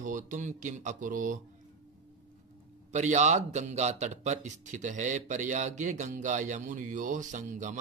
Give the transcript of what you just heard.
होतुम किम अकुरो। प्रयाग गंगा तट पर स्थित है। प्रयागे गंगा यमुनयोः संगम।